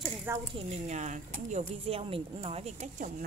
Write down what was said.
Trồng rau thì mình cũng nhiều video mình cũng nói về cách trồng.